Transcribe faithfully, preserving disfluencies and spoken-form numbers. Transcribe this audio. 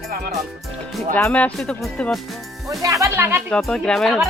গ্রামে আসলে তো বুঝতে পারতো, যত গ্রামের।